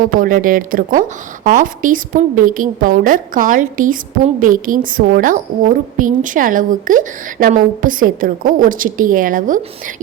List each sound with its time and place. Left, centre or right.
0.0 s a woman's voice: right